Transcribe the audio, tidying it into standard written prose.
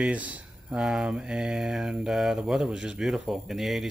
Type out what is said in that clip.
And the weather was just beautiful in the 80s.